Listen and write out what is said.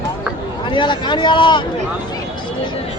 కానియాల.